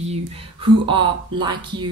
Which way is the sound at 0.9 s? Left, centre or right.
Centre.